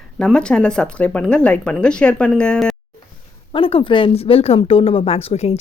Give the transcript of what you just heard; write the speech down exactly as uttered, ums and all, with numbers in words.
நம்ம சேனலை சப்ஸ்கிரைப் பண்ணுங்கள், லைக் பண்ணுங்கள், ஷேர் பண்ணுங்கள். வணக்கம் friends, welcome to நம்ம மேக்ஸ் குக்கிங்.